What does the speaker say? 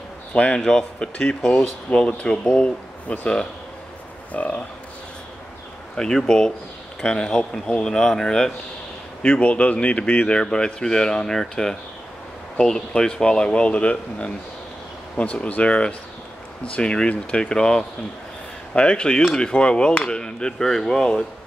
Flange off of a T-post welded to a bolt with a U-bolt kind of helping hold it on there. That U-bolt doesn't need to be there, but I threw that on there to hold it in place while I welded it, and then once it was there, I didn't see any reason to take it off. And I actually used it before I welded it, and it did very well. It